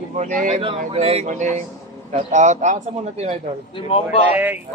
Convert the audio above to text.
Good morning, idol. Morning. Shout out. Ah, saan mo natin, idol? Team Momba.